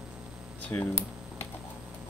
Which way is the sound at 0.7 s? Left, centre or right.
Left.